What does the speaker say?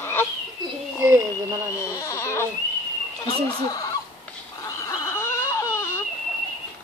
Ye, ze mala ne. Asi, asi.